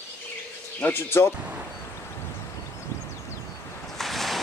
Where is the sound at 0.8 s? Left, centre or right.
Left.